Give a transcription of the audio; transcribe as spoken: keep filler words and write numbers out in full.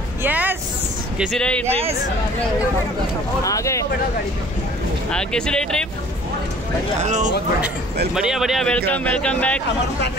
Yes. कैसी रही trip? आ गए. हाँ, कैसी रही ट्रिप? हेलो. बढ़िया बढ़िया, welcome welcome back.